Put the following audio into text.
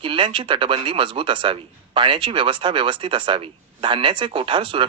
किल्ल्यांची तटबंदी मजबूत असावी. पाण्याची व्यवस्था व्यवस्थित असावी. धान्याचे कोठार सुरक्षित.